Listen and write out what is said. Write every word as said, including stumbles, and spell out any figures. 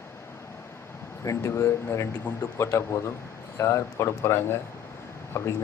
ரெண்டு பேர் இன்னும் ரெண்டு குண்டு போட்டால் போதும். யார் போட போகிறாங்க அப்படிங்கிற.